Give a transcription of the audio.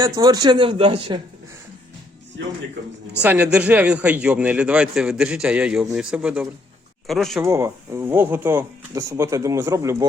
Творча невдача. Съемником занимаюсь. Саня, держи, а він хай йобне. Или давайте ви держіть, а я йобну, і все буде добре. Коротше, Вова, Волгу то до суботи, я думаю, зроблю, бо.